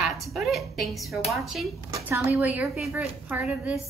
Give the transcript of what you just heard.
That's about it. Thanks for watching. Tell me what your favorite part of this